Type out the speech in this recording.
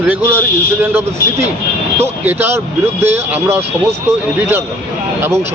Regular incident of the city. তো এটার বিরুদ্ধে আমরা সমস্ত এডিটররা এবং